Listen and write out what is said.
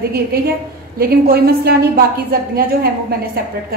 गिर गई है, लेकिन कोई मसला नहीं, बाकी जर्दियाँ जो है वो मैंने सेपरेट कर।